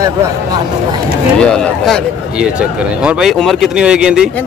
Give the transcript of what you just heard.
ये अल्लाह, ये चेक करें। और भाई, उम्र कितनी होएगी इनकी?